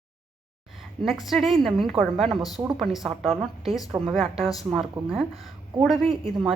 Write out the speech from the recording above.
Next day இந்த மீன் குழம்பை நம்ம சூடு பண்ணி சாப்பிட்டாலும் டேஸ்ட் ரொம்பவே அட்டகாசமாக இருக்குங்க. கூடவே இது மாதிரி.